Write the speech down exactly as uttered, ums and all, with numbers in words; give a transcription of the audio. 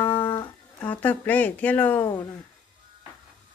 Họ tập lệ thế lô.